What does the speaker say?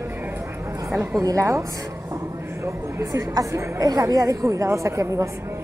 Están los jubilados. Sí, así es la vida de jubilados aquí, amigos.